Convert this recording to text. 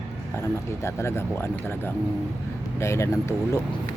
Para makita talaga kung ano talaga ang dahilan ng tulo.